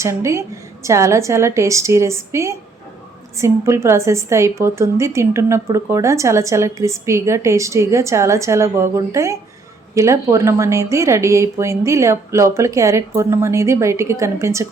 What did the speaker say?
అండి. చాలా చాలా tasty recipe, simple ప్రాసెస్తో అయిపోతుంది. తింటున్నప్పుడు కూడా చాలా చాలా క్రిస్పీగా టేస్టీగా చాలా చాలా బాగుంటాయి. ఇలా పూర్ణం అనేది రెడీ అయిపోయింది. లోపల క్యారెట్ పూర్ణం అనేది బయటికి కనిపించ.